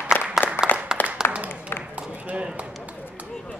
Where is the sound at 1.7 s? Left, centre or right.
Left.